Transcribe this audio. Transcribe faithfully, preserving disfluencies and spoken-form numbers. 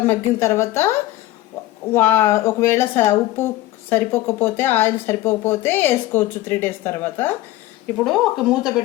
మగ్గిన తర్వాత వా ఒకవేళ ఉప్పు సరిపోకపోతే, ఆయిల్ సరిపోకపోతే వేసుకోవచ్చు త్రీ డేస్ తర్వాత. ఇప్పుడు ఒక మూత.